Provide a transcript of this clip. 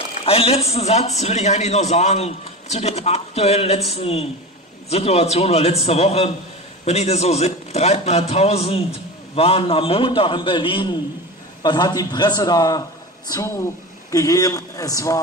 Einen letzten Satz will ich eigentlich noch sagen zu der aktuellen letzten Situation oder letzter Woche. Wenn ich das so sehe, 300.000 waren am Montag in Berlin. Was hat die Presse da zugegeben? Es war